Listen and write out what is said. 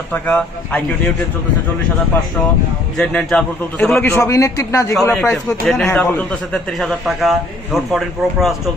টাকা। আইকিউ নিও 10 চলতেছে 40,500। Z9 turbo চলতেছে এগুলো কি সব ইনঅ্যাক্টিভ না যেগুলো প্রাইস করতেছেন? হ্যাঁ, Z9 turbo বলেন। চলতেছে 33,000 টাকা। Note 14 pro plus.